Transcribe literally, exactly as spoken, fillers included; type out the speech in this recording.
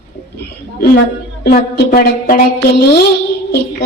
मग मग ती पडत पडत गेली.